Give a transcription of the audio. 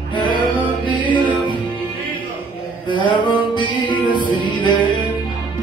Never be defeated. Never be defeated.